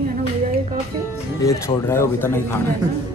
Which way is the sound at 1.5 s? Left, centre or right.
Centre.